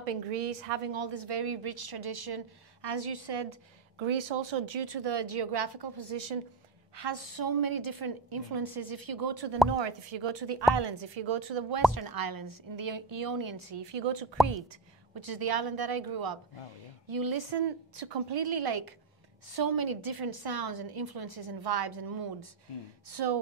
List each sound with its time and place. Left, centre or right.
0.0 s a woman's voice: right
11.9 s a woman's voice: right